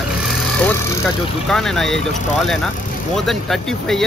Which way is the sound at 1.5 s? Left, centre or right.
Centre.